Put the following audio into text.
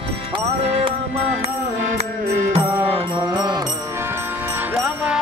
Hare Rama, Hare Rama, Rama.